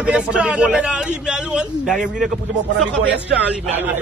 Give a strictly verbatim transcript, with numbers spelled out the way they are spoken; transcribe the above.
Put him up on the big hole. Leave me alone. That you really can put him up on the big hole. Strong, leave me alone.